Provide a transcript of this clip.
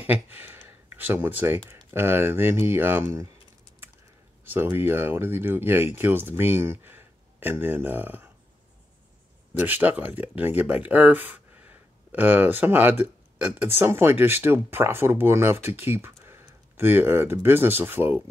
Some would say. Then he, what does he do? Yeah, he kills the being, and then they're stuck like that. Then they get back to Earth. Somehow, at some point, they're still profitable enough to keep the business afloat.